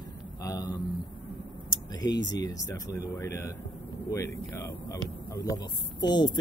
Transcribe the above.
The hazy is definitely the way to go. I would love a full